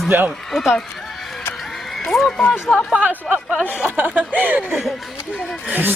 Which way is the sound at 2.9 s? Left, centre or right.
Right.